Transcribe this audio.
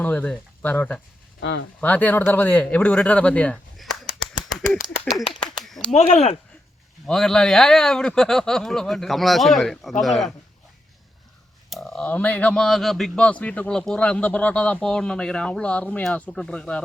உணவு இது பரோட்டா. பாத்தியா என்னோட தளபதி எப்படி உருட்டுறாரு பாத்தியா? மோகன்லால். மோகன்லால் ஏன் இப்படி கமலஹாசன் மாதிரி அந்த. அநேகமாக பிக் பாஸ் வீட்டுக்குள்ள பூரா இந்த பரோட்டா தான் போகணும்னு நினைக்கிறேன். அவ்வளோ அருமையா சுட்டுட்டு இருக்கிறாரு.